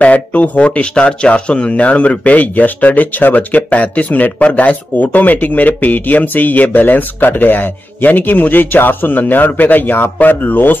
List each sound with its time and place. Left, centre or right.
0.0 s speech: left